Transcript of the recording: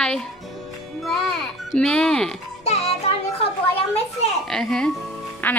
แม่ แม่ แต่ตอนนี้ครอบครัวยังไม่เสร็จ อือฮะ